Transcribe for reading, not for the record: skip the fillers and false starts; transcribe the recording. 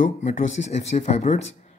Endometriosis, FCA fibroids.